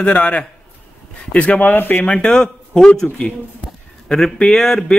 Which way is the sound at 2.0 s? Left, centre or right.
Left.